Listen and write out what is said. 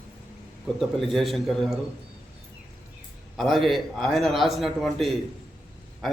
కొత్తపల్లి జయశంకర్ గారు. అలాగే ఆయన రాసినటువంటి.